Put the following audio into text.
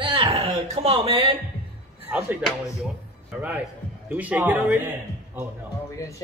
Come on, man. I'll take that one if you want. All right. Do we shake it already? Man. Oh, no. Oh, we didn't shake.